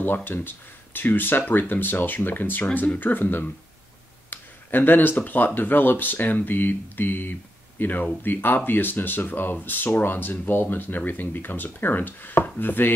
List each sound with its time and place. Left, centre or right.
0.0 s speech: left